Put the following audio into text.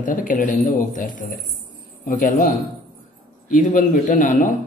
ಕೆಳಗಡೆಯಿಂದ ಹೋಗ್ತಾ ಇರ್ತದೆ. ಓಕೆ ಅಲ್ವಾ? ಇದು ಬಂದುಬಿಟ್ಟು ನಾನು.